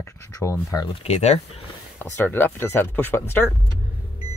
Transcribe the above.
Control and power lift gate there. I'll start it up. It does have the push button start.